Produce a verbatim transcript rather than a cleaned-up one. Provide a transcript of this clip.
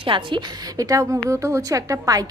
আছি। এটা মূলত হচ্ছে একটা পাইকারি।